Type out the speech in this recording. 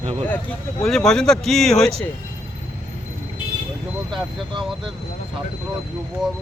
বলছি ভজনদা, কি হয়েছে? হয়েছে বলতে আজকে তো আমাদের ছাত্র, যুব এবং